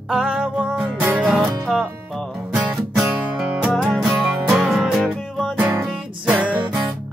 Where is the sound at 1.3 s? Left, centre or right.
Centre.